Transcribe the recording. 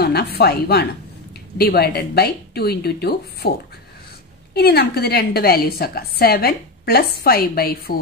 പറഞ്ഞാൽ 5 ആണ്, divided by 2 into 2 4. ഇനി നമുക്കിത് രണ്ട് വാല്യൂസ് ആക്കാം. 7 plus 5 by 4.